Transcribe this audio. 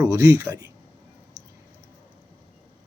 অধিকারী।